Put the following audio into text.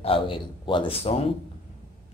A ver cuáles son.